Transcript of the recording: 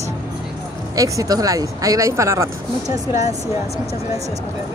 Éxitos, Gladys. Hay Gladys para rato. Muchas gracias por.